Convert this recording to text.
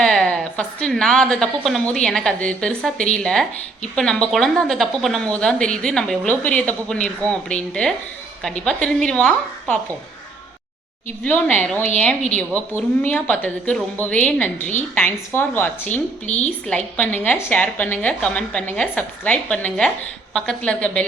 First நான் அதை தப்பு பண்ணும்போது எனக்கு அது பெருசாக தெரியல. இப்போ நம்ம குழந்த அந்த தப்பு பண்ணும்போது தான் தெரியுது நம்ம எவ்வளோ பெரிய தப்பு பண்ணியிருக்கோம் அப்படின்ட்டு. கண்டிப்பாக தெரிஞ்சிருவான், பார்ப்போம். இவ்வளோ நேரம் என் வீடியோவை பொறுமையாக பார்த்ததுக்கு ரொம்பவே நன்றி. Thanks for வாட்சிங். ப்ளீஸ் லைக் பண்ணுங்கள், ஷேர் பண்ணுங்கள், கமெண்ட் பண்ணுங்கள், சப்ஸ்கிரைப் பண்ணுங்கள். பக்கத்தில் இருக்க பெல்.